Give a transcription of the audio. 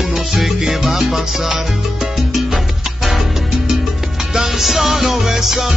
No sé qué va a pasar. Tan solo bésame.